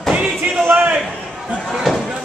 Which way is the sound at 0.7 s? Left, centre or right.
Right.